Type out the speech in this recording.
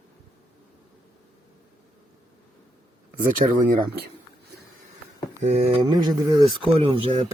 Зачервлені рамки. Ми вже дивились з Колем, вже.